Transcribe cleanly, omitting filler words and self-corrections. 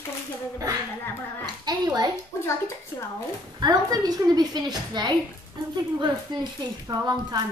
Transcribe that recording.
Anyway, would you like a Tootsie Roll? I don't think it's going to be finished today. I don't think I'm going to finish this for a long time.